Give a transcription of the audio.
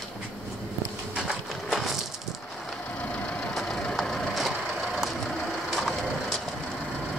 (no speech)